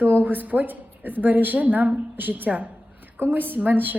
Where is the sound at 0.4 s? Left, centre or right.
Right.